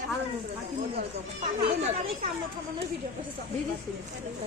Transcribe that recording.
কান্না থামানোর ভিডিও।